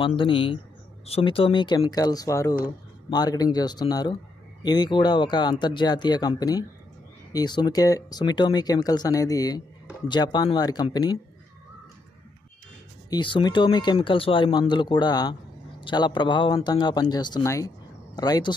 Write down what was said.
మందుని Sumitomo chemicals వారు marketing చేస్తున్నారు. ఇది కూడా ఒక అంతర్జాతీయ కంపెనీ. ఈ సుమిటోమో కెమికల్స్ అనేది జపాన్ వారి కంపెనీ. ఈ సుమిటోమో కెమికల్స్ వారి మందులు కూడా చాలా ప్రభావవంతంగా పనిచేస్తున్నాయి. రైతు.